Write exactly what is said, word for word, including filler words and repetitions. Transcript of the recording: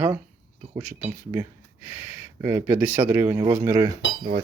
Хто хоче там собі п'ятдесят гривень, розміри. Давайте.